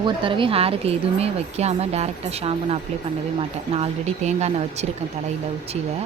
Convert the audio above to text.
ஒவ்வொரு தடவையும் ஹேருக்கு எதுவுமே வைக்காமல் டேரெக்டாக ஷாம்பு நான் அப்ளை பண்ணவே மாட்டேன். நான் ஆல்ரெடி தேங்காய் எண்ணெய் வச்சுருக்கேன் தலையில் உச்சியில்.